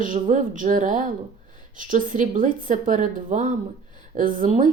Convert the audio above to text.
Ж ви в джерело, що сріблиться перед вами, змий.